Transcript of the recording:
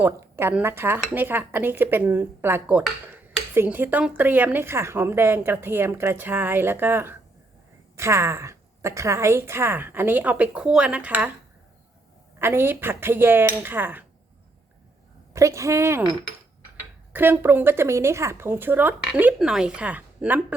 ดกันนะคะนี่ค่ะ อันนี้คือเป็นปลากด สิ่งที่ต้องเตรียมนี่ค่ะ หอมแดงกระเทียมกระชายแล้วก็ ข่าตะไคร้ค่ะ อันนี้เอาไปคั่วนะคะ อันนี้ผักขยงค่ะ พริกแห้ง เครื่องปรุงก็จะมีนี่ค่ะผงชูรสนิดหน่อยค่ะ น้ำปลา